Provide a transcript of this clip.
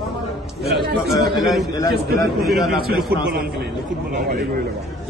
Qu'est-ce que vous pouvez dire sur le football anglais? Le football anglais.